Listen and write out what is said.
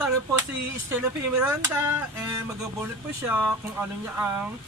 Ano po si Stella P. Miranda and magbubunot po siya kung ano niya ang